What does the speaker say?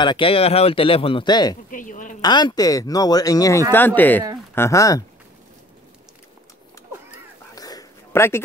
Para que haya agarrado el teléfono usted. Antes, no, en ese instante. Ajá. Prácticamente.